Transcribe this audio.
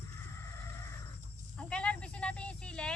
Uncle, harvestin natin yung sili.